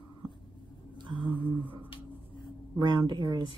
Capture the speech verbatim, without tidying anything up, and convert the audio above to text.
Um, round areas.